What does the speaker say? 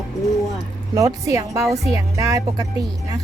วัว ลดเสียงเบาเสียงได้ปกตินะ